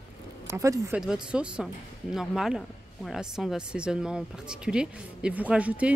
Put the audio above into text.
En fait, vous faites votre sauce normale, voilà, sans assaisonnement particulier, et vous rajoutez